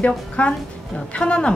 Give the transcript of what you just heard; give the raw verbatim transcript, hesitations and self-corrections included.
완벽한 편안한.